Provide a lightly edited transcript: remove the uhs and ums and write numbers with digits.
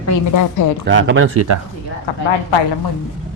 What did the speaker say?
ปีไม่ได้แพ้ จ้าก็ไม่ต้องฉีดจ้ะ กลับบ้านไปแล้วมึน